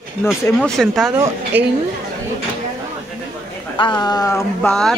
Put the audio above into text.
Nos hemos sentado en bar.